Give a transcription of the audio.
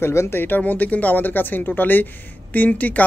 ফেলবেন। তো এটার মধ্যে কিন্তু আমাদের কাছে ইন টোটালি তিনটি।